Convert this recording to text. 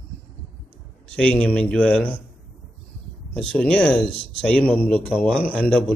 Saya ingin menjual lah. Maksudnya saya memerlukan wang, anda boleh.